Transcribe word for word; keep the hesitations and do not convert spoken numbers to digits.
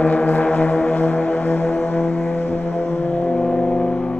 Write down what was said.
(no speech)